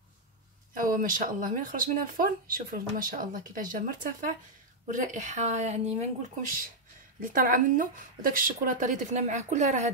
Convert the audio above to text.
هو ما شاء الله من خرج من الفرن، شوفوا ما شاء الله كيفاش جا مرتفع، والرائحه يعني ما نقولكمش اللي طالعه منه، وداك الشوكولاتة اللي ضفنا معاه كلها راه.